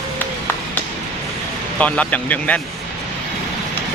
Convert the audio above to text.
ต้อนรับอย่างเนืองแน่น